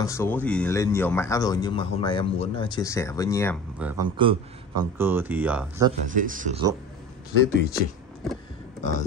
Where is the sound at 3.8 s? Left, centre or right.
Centre.